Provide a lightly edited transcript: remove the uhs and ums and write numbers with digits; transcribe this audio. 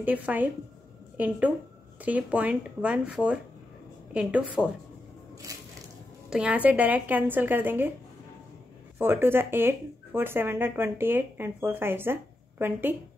25 into 3.14 into 4। तो यहाँ से डायरेक्ट कैंसिल कर देंगे, 4 2 ज़ा 8, 4 7 ज़ा 28 एंड 4 5 ज़ा 20।